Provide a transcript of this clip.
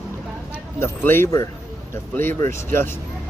The flavor is just